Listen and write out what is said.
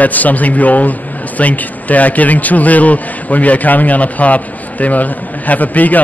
That's something we all think they are giving too little when we are coming on a pub. They must have a bigger.